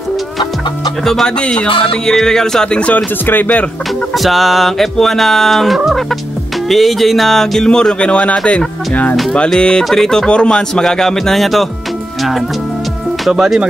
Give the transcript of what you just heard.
Ito buddy, yung ating ireregalo sa ating solid subscriber. Isang F1 ng EAJ na Gilmore yung kinuha natin. Yan. Bali 3 to 4 months magagamit na niya to. Yan. Ito buddy,